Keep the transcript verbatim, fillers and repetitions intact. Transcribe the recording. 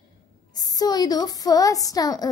So ಇದು first.